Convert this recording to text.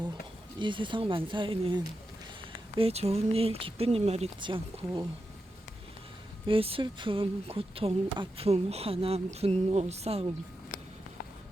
이 세상 만사에는 왜 좋은 일, 기쁜 일만 있지 않고 왜 슬픔, 고통, 아픔, 화남, 분노, 싸움.